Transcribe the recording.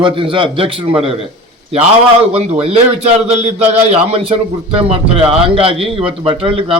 ಇವತ್ತಿನ ಸಹ ಅಧ್ಯಕ್ಷರು ಮಾಡ್ಯಾರೆ. ಯಾವ ಒಂದು ಒಳ್ಳೆಯ ವಿಚಾರದಲ್ಲಿದ್ದಾಗ ಯಾವ ಮನುಷ್ಯನು ಗುರುತೇ ಮಾಡ್ತಾರೆ. ಹಂಗಾಗಿ ಇವತ್ತು ಭಟ್ರಳ್ಳಿ ಗ್ರಾಮ.